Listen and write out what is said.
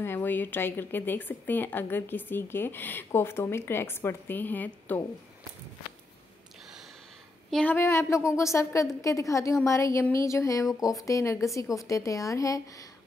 है वो ये ट्राई करके देख सकते हैं अगर किसी के कोफ्तों में क्रैक्स पड़ते हैं तो। यहाँ पे मैं आप लोगों को सर्व करके दिखाती हूँ। हमारा यम्मी जो है वो कोफ्ते, नरगसी कोफ्ते तैयार हैं।